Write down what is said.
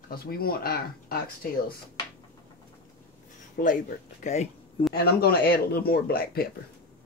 Because we want our oxtails flavored, okay? And I'm going to add a little more black pepper.